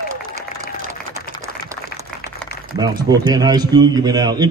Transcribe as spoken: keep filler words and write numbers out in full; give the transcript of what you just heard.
Mount Spokane High School, you may now